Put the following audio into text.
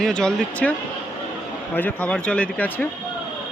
জল দিচ্ছে, ওই যে খাবার জল এদিকে আছে।